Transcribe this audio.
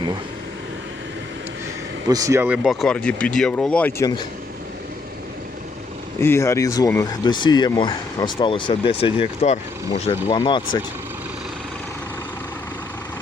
Посіяли Бакарді під Євролайтінг. І Аризону досіємо. Осталося 10 гектар, може 12.